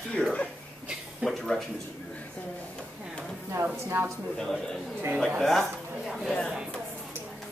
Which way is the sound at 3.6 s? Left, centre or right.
Right.